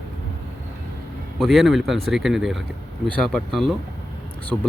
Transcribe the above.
ఉదయాన్నే వెళ్ళిపోయాను శ్రీకన్య థియేటర్కి. విశాఖపట్నంలో.